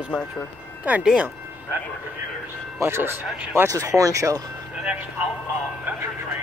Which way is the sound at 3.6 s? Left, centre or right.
Right.